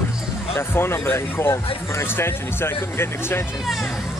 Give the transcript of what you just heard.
That phone number that he called for an extension, he said I couldn't get an extension.